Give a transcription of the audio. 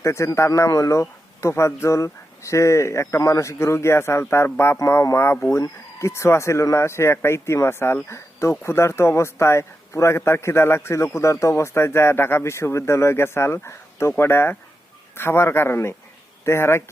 দেখতেছেন তার নাম হলো তোফাজ্জল। সে একটা মানসিক রোগী আসাল, তার বাপ মা মা বোন কিচ্ছু আসিল না, সে একটা ইতিম আসাল। তো ক্ষুধার্ত অবস্থায় পুরা তার খিদা লাগছিল, ক্ষুধার্ত অবস্থায় যায় ঢাকা বিশ্ববিদ্যালয়ে গেছাল। তো কটা খাবার কারণে তেহারা।